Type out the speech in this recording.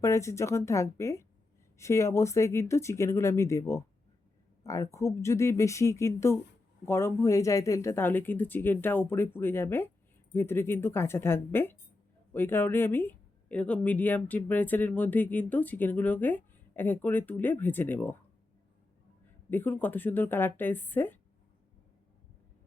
Temperature যখন থাকবে সেই অবস্থায় কিন্তু চিকেনগুলো আমি দেব। আর খুব যদি বেশি কিন্তু গরম হয়ে যায় তেলটা, তাহলে কিন্তু চিকেনটা ওপরে পুড়ে যাবে, ভেতরে কিন্তু কাঁচা থাকবে। ওই কারণে আমি এরকম মিডিয়াম টেম্পারেচারের মধ্যেই কিন্তু চিকেনগুলোকে এক এক করে তুলে ভেজে নেব। দেখুন কত সুন্দর কালারটা এসছে।